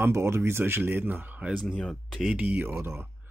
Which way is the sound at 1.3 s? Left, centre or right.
Centre.